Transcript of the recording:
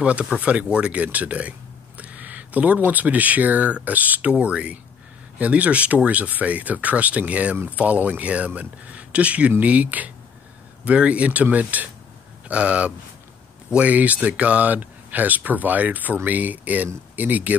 About the prophetic word again today. The Lord wants me to share a story, and these are stories of faith, of trusting Him and following Him, and just unique, very intimate ways that God has provided for me in any given.